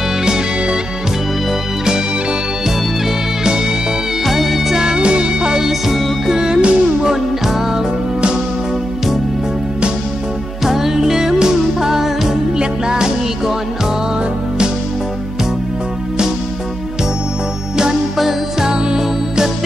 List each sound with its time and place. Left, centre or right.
0.2 s music: centre
4.3 s music: centre
4.8 s music: right
5.7 s music: centre
6.3 s music: centre
7.0 s music: centre
10.6 s music: centre
18.1 s music: centre
18.7 s music: centre